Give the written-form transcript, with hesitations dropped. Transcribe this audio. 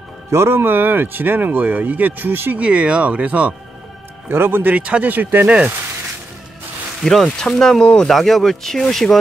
여름을 지내는 거예요. 이게 주식이에요. 그래서 여러분들이 찾으실 때는 이런 참나무 낙엽을 치우시거나.